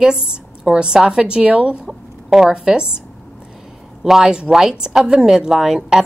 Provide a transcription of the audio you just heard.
Or esophageal orifice lies right of the midline at